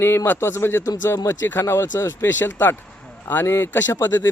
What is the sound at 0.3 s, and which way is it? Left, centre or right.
Speech, left.